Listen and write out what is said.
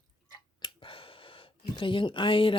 มันก็ยังไอ